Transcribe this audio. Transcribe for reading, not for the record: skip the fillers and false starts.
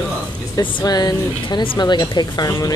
This one kind of smelled like a pig farm when we